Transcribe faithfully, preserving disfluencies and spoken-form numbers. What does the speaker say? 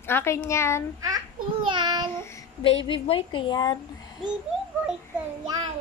Akin yan. Akin yan. Baby boy ko yan. Baby boy ko yan.